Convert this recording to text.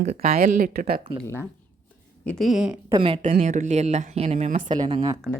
ಕಾಯೆಲ್ಲ ಇಟ್ಟಿಟ್ಟು ಹಾಕಲಿಲ್ಲ. ಇದು ಟೊಮೆಟೊ ನೀರುಳ್ಳಿ ಎಲ್ಲ ಏನೇಮೆ ಮಸಾಲೆ ನಂಗೆ ಹಾಕೊಂಡಲ್ಲ.